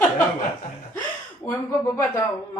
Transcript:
ક્યાં વાત હે. હું એમ કહું, પપ્પા તો.